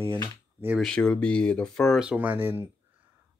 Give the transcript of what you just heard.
Maybe she will be the first woman in